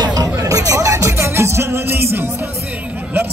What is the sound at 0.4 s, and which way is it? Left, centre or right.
Music, right.